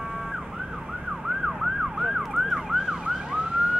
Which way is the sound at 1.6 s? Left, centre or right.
Centre.